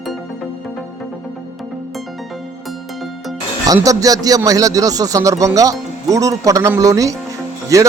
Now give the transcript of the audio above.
అంతర్జాతీయ మహిళా దినోత్సవం సందర్భంగా గూడూరు పట్టణంలోని 7వ